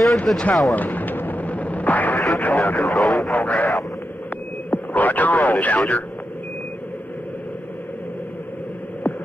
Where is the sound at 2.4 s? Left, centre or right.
Left.